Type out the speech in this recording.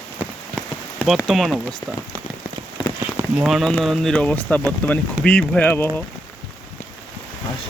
বর্তমান অবস্থা, মহানন্দা নদীর অবস্থা বর্তমানে খুবই ভয়াবহ।